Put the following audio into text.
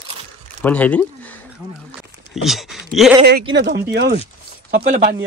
म नि खाइदिने। ए किन झम्टी हौ, सबैले बाँध्ने।